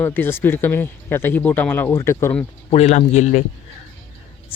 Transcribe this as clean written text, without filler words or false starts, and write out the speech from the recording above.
तिचं स्पीड कमी आहे. आता ही बोट आम्हाला ओव्हरटेक करून पुढे लांब गेलेली आहे.